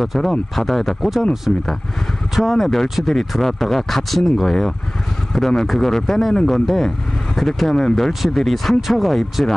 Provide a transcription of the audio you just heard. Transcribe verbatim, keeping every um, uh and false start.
것처럼 바다에다 꽂아 놓습니다. 저 안에 멸치들이 들어왔다가 갇히는 거예요. 그러면 그거를 빼내는 건데, 그렇게 하면 멸치들이 상처가 입질.